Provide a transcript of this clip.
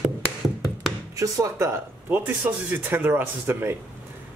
Just like that. What this does is it tenderizes the meat.